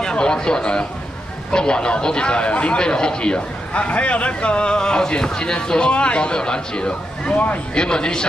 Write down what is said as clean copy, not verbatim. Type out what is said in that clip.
我转来啊，讲完了，讲实在啊，恁买就福气啊。还有那个，好险，今天最后10包被我拦截了。原本你下。